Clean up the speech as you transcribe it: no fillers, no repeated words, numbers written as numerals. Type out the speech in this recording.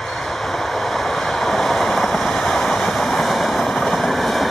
(no speech)